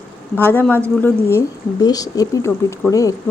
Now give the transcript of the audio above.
ভাজা মাছগুলো দিয়ে বেশ এপিট ওপিট করে একটু।